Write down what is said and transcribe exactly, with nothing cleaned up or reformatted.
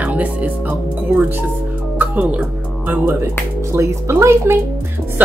This is a gorgeous color. I love it. Please believe me. So.